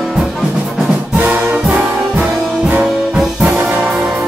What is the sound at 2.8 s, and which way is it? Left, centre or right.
Music, centre.